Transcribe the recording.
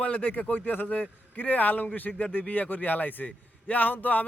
মোবাইলে দেখে কইতেছে যে কিরে আলমগীর শিকদার দিয়ে বিয়ে করি হালাইছে। এখন তো আমি।